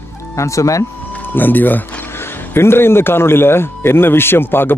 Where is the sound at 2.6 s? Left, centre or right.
Left.